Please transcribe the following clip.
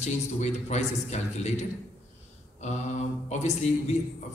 Changed the way the price is calculated. Obviously, we